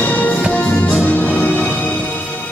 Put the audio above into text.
(no speech)